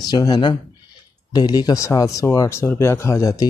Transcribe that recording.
जो है ना, डेली का 700-800 रुपया खा जाती।